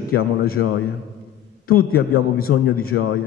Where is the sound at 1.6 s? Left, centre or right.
Left.